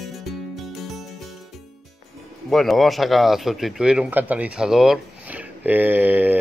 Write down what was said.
Bueno, vamos a sustituir un catalizador.